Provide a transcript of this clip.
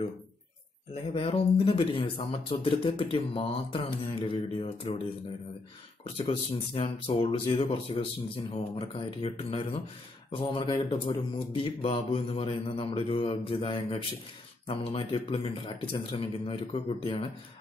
അല്ലെങ്കിൽ വേറെ ഒന്നിനെ പറ്റി ഞാൻ സമചതുരത്തെ പറ്റി മാത്രമാണ് ഞാൻ ഇതിൽ വീഡിയോ അപ്ലോഡ് ചെയ്തിട്ടുണ്ടായിരുന്നത്. കുറച്ച് ക്വസ്റ്റ്യൻസ് ഞാൻ സോൾവ് ചെയ്തു, കുറച്ച് ക്വസ്റ്റ്യൻസ് ഞാൻ ഹോംവർക്ക് ആയിട്ട് ഇട്ടിട്ടുണ്ടായിരുന്നു. ഹോംവർക്ക് ആയിട്ട് ഇട്ടപ്പോൾ ഒരു മുബി ബാബു എന്ന് പറയുന്ന നമ്മുടെ ഒരു അഭ്യുദയം കക്ഷി, നമ്മളുമായിട്ട് എപ്പോഴും ഇന്ററാക്ട് ചെയ്യാൻ ശ്രമിക്കുന്ന ഒരു കുട്ടിയാണ്.